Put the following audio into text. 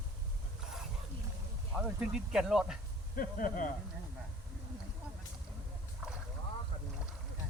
เอาถึงดินแก่นโลด